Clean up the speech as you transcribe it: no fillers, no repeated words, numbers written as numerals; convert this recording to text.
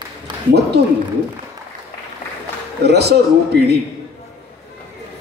ಮತ್ತೊಂದು ರಸರೂಪಿಣಿ.